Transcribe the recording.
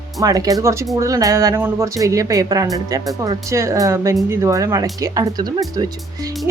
മടക്കി. അത് കുറച്ച് കൂടുതലുണ്ടായിരുന്നു, കാരണം കൊണ്ട് കുറച്ച് വലിയ പേപ്പറാണ് എടുത്തത്. അപ്പോൾ കുറച്ച് ബെൻഡ് ഇതുപോലെ മടക്കി അടുത്തതും എടുത്തു വെച്ചു.